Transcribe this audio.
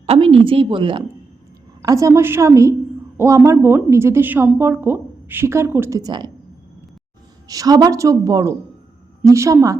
আমি নিজেই বললাম, আজ আমার স্বামী ও আমার বোন নিজেদের সম্পর্ক স্বীকার করতে চায়। সবার চোখ বড়। নিশা।